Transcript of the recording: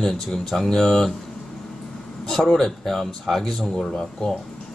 지금 작년 8월에 폐암 4기 선고를 받고.